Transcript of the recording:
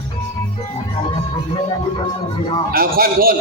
เอาคอนโทน